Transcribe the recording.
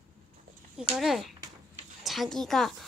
이거를 자기가